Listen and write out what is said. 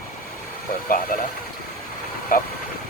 เปิดฝาซะแล้ว ครับ